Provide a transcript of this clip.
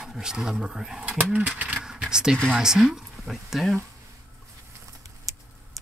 There's a lever right here. Stabilize him right there.